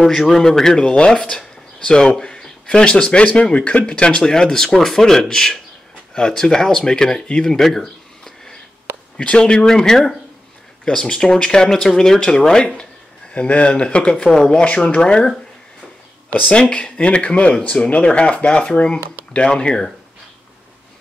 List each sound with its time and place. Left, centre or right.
0.0 s speech: centre
3.0 s speech: left
4.2 s speech: centre
7.5 s a sound: centre
8.9 s a sound: right
9.3 s speech: left
13.3 s speech: left
16.4 s speech: left